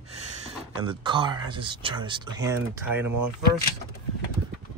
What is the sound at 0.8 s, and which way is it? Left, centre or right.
Speech, centre.